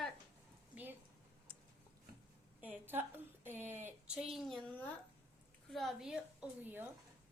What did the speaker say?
Bir çayın yanına kurabiye oluyor.